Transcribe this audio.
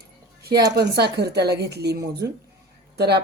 ही आपण साखर त्याला घेतली मोजून. तर.